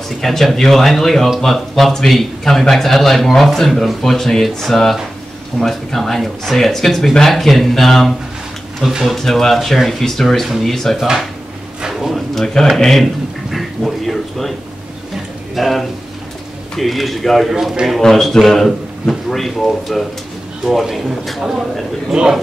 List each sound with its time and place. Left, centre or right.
0.2 s a man's voice: centre
8.8 s speech: centre
9.2 s speech: centre
11.0 s speech: centre
12.7 s a sound: centre
15.5 s a man's voice: centre
17.5 s speech: centre
17.8 s a man's voice: centre